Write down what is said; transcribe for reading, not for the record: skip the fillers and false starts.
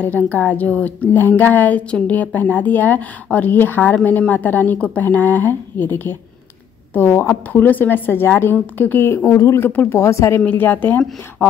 हरे रंग का जो लहंगा है, चुनरी है, पहना दिया है। और ये हार मैंने माता रानी को पहनाया है, ये देखिए। तो अब फूलों से मैं सजा रही हूँ क्योंकि अड़हुल के फूल बहुत सारे मिल जाते हैं।